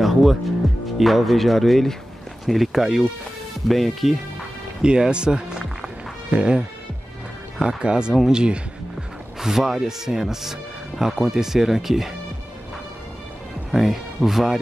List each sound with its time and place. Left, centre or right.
0.0 s music: centre
0.9 s speech: centre
4.8 s speech: centre
7.6 s speech: centre
13.7 s speech: centre